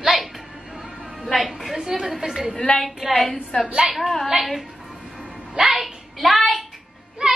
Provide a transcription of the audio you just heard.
Like. Like. Like and subscribe. Like. Like. Like. Like.